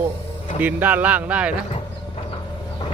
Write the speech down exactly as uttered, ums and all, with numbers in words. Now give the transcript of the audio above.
ดินด้านล่างได้นะ